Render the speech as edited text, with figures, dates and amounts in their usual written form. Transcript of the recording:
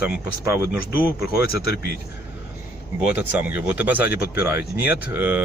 Там справить нужду, приходиться терпіть. Бо этот самый, бо тебе ззаді підпирають. Нет.